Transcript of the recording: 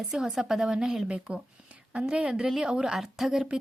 ಹೊಸ ಪದವನ್ನು ಹೇಳಬೇಕು. ಅಂದರೆ ಅದರಲ್ಲಿ ಅವರು ಅರ್ಥಗರ್ಭಿತ.